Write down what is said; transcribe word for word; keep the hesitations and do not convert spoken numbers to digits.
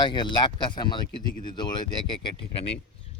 हे लाख कसं आहे माझं किती किती जवळ आहेत एका एका ठिकाणी.